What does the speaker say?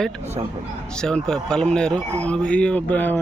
875 Palamaner. ఈ.